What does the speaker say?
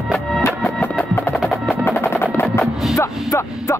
Da, da, da.